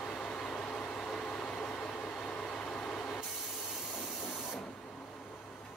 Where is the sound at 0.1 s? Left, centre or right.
Centre.